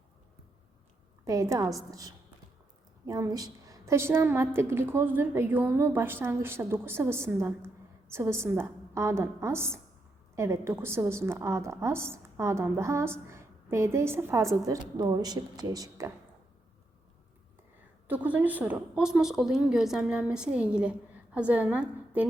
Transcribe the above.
B'de azdır. Yanlış. Taşınan madde glikozdur ve yoğunluğu başlangıçta doku sıvısında A'dan az. Evet, doku sıvısında A'da az. A'dan daha az. B'de ise fazladır. Doğru şık C şıkkı. Dokuzuncu soru. Osmos olayın gözlemlenmesiyle ilgili hazırlanan deney.